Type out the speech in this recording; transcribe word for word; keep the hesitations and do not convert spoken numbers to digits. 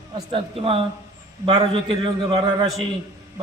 असतात किंवा बारा ज्योतिर्लिंग, बारा राशी.